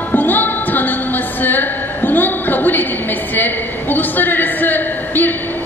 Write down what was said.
Bunun tanınması, bunun kabul edilmesi, uluslararası bir